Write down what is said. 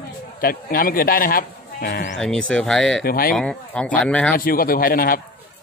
จัดงานวันเกิดได้นะครับ ไอมีเซอร์ไพรส์ เซอร์ไพรส์ ของขวัญไหมครับ ชิวก็เซอร์ไพรส์ด้วยนะครับ